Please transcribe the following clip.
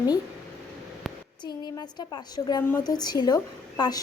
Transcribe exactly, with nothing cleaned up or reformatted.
আমি। চিংড়ি মাছটা পাঁচশো গ্রাম মতো ছিল। পাঁচশো।